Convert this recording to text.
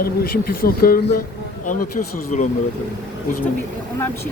Bu işin püf noktalarını da anlatıyorsunuzdur onlara tabii. Uzman. Tabii onlar bir şey.